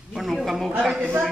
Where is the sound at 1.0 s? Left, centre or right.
Right.